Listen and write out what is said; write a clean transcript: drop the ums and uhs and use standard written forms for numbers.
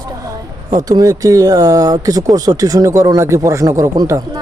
তুমি কি কিছু করছো, টিউশনি করো নাকি পড়াশোনা করো, কোনটা?